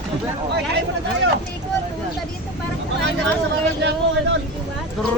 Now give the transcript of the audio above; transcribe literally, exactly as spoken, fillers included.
Galing pa tayo. Bicol, pumunta dito para kumain ng overload.